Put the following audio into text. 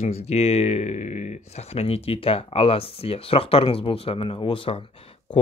Өзіңізге сохранить ете аласыз, иә. Сұрақтарыңыз болса, міне, осыған.